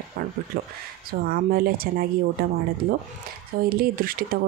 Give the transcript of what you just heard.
ಮಾಡಿಬಿಟ್ಲು. So ಆಮೇಲೆ ಚೆನ್ನಾಗಿ ಊಟ ಮಾಡಿದ್ಲು. ಸೊ ಇಲ್ಲಿ ದೃಷ್ಟಿ ತಗೊಂಡು.